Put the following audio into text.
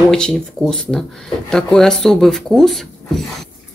Очень вкусно. Такой особый вкус.